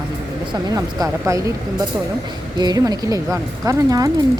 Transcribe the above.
ലൈവിന്റെ സമയം നമസ്കാരപ്പായിലിരിക്കുമ്പോഴത്തോളം 7 മണിക്ക് ലൈവാണ്. കാരണം ഞാൻ എന്റെ